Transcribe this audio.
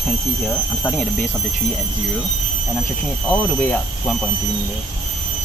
You can see here, I'm starting at the base of the tree at 0, and I'm stretching it all the way up to 1.3 meters.